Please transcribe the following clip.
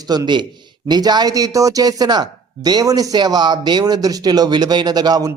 నిజాయితీతో చేసిన దేవుని సేవ దేవుని దృష్టిలో విలువైనదిగా.